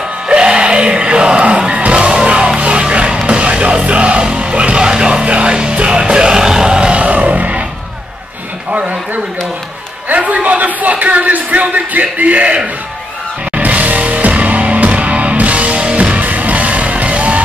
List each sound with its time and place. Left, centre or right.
0.3 s music: right
8.7 s a sound: right
10.0 s speech: right
13.6 s music: right
16.2 s music: right